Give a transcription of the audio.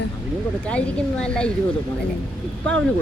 അവനും കൊടുക്കാതിരിക്കുന്നതല്ല 20 മുതൽ. ഇപ്പം അവന്.